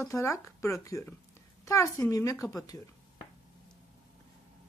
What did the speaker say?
Atarak bırakıyorum. Ters ilmeğimle kapatıyorum.